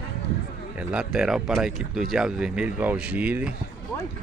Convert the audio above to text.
É lateral para a equipe dos Diabos Vermelhos, Valgili.